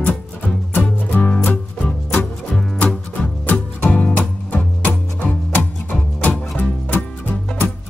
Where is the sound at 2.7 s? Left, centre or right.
Left.